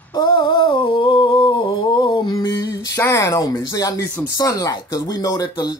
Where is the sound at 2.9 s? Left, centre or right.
Left.